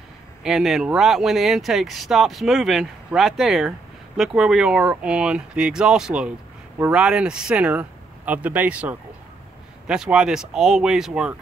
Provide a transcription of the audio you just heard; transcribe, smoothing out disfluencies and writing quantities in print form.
And then right when the intake stops moving, right there, look where we are on the exhaust lobe. We're right in the center of the base circle. That's why this always works.